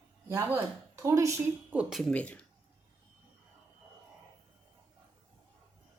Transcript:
यावर थोडीशी कोथिंबीर.